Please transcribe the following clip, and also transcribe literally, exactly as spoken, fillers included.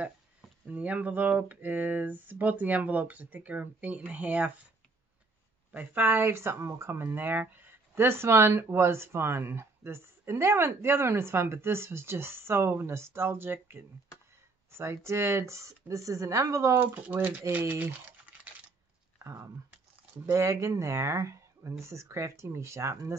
And the envelope is, both the envelopes I think are eight and a half by five. Something will come in there. This one was fun. This and that one, the other one was fun, but this was just so nostalgic. And so I did, this is an envelope with a um, bag in there. And this is Crafty Me Shop. And this